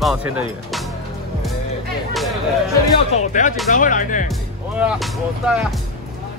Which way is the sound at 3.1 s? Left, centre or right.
Left.